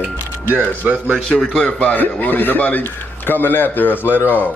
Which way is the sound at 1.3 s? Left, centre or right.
Centre.